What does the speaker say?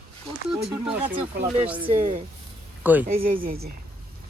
কত ছোট গাছে ফুল এসছে। কই? এই যে এই যে এই যে।